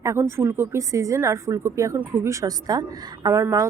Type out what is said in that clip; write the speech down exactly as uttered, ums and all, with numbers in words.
এখন ফুলকপির সিজন, আর ফুলকপি এখন খুবই সস্তা। আমার মাও।